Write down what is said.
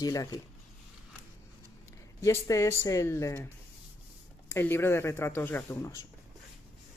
Aquí. Y este es el libro de retratos gatunos.